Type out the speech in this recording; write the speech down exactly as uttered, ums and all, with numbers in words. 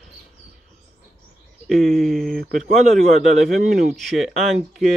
E per quanto riguarda le femminucce, anche